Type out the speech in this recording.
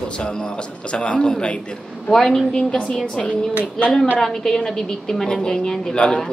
Po sa mga kasamahan kong rider. Warning din kasi yun sa inyo eh. Lalo na marami kayong nabibiktima ng ganyan, di ba? Lalo po.